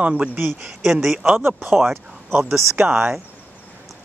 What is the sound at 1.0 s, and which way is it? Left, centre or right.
Speech, centre.